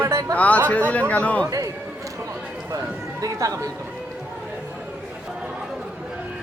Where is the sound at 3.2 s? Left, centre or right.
Right.